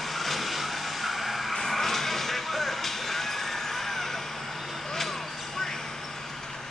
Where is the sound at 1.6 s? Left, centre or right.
Centre.